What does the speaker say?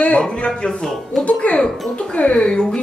마구니가 끼었어. 어떻게 여기.